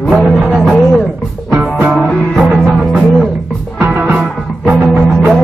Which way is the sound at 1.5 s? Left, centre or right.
Right.